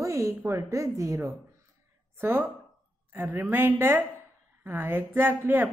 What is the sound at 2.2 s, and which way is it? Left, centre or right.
A woman's voice, right.